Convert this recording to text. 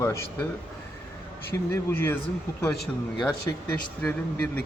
Ulaştı. Şimdi bu cihazın kutu açılımını gerçekleştirelim. Birlikte.